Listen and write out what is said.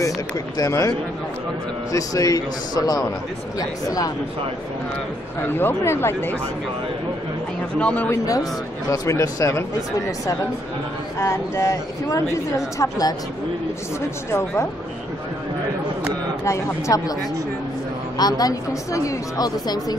A quick demo. Is this the Solana? Yeah, Solana. So you open it like this, and you have normal Windows. So that's Windows 7. It's Windows 7. And if you want to use it as a tablet, you just switch it over. Now you have a tablet. And then you can still use all the same things.